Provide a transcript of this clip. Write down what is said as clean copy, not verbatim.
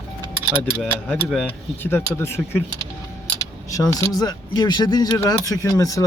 Hadi be, hadi be. 2 dakikada sökül. Şansımıza gevşedince rahat sökülmesi.